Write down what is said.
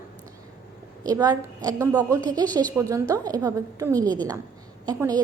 এবার একদম বগল থেকে শেষ পর্যন্ত এভাবে একটু মিলিয়ে দিলাম। এখন এই